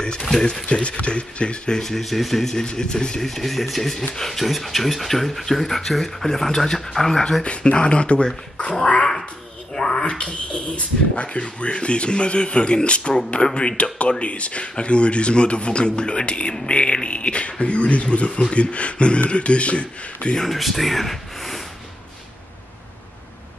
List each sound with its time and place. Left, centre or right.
0.0 s speech: centre
0.7 s speech: left
1.8 s speech: centre
2.5 s speech: centre
3.3 s speech: centre
7.4 s speech: left
9.8 s a sound: centre
10.0 s speech: left
20.3 s speech: centre